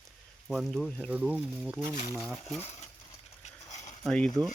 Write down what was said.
1, 2, 3, 4, 5.